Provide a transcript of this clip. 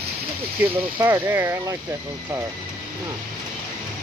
That's a cute little car there. I like that little car. Huh.